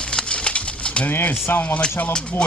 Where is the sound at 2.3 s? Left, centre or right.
Left.